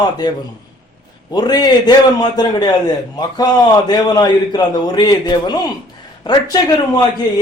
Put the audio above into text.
தேவனும், ஒரே தேவன் மாத்திரம் கிடையாது, மகா தேவனாய் இருக்கிற அந்த ஒரே தேவனும் இரட்சகருமாகிய.